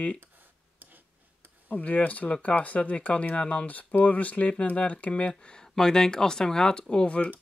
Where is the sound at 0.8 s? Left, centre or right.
Right.